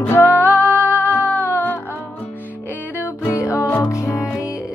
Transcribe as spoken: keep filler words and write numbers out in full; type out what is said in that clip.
Go, it'll be okay.